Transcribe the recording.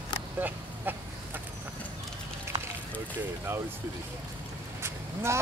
Okay, now it's finished.